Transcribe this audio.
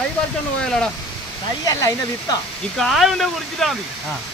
കൈ പറിച്ചോണ്ട് പോയാലോടാ. കൈയല്ല, അതിന്റെ വിത്താ. ഈ കായ കൊണ്ട് കുറിച്ചിട്ടാ മതി.